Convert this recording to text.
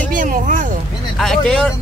Bien mojado. Aquello.